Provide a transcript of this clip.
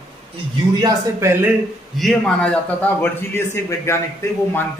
urea से पहले ये माना जाता था, वर्जिलियस एक वैज्ञानिक थे, वो मानते